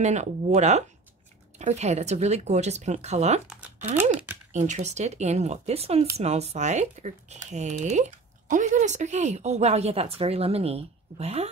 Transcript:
Lemon water. Okay, that's a really gorgeous pink color. I'm interested in what this one smells like. Okay. Oh my goodness, okay. Oh wow, yeah, that's very lemony. Wow.